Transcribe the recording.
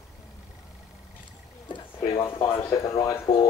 315 second ride for